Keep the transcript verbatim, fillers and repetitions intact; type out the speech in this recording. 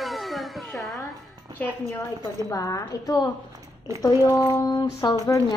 Nagustuhan ko siya. Check nyo. Ito, diba? Ito. Ito yung silver niya.